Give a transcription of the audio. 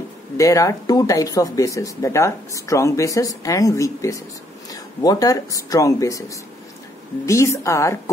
There are two types of bases, that are strong bases and weak bases. What are strong bases? These are